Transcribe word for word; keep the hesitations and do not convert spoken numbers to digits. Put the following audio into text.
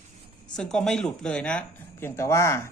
ซึ่งก็ไม่หลุดเลยนะ เพียงแต่ว่า